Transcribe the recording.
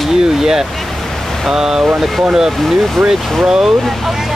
You yet. We're on the corner of Newbridge Road.